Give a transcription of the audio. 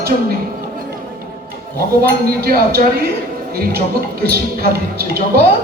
জন্যে ভগবান নিজে আচারী এই জগৎকে শিক্ষা দিচ্ছে। জগৎ।